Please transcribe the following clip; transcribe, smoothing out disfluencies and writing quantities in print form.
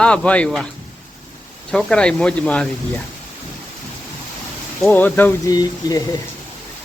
હા ભાઈ વાહ, છોકરા મોજમાં આવી ગયા. ઓ ઓધવજી કે.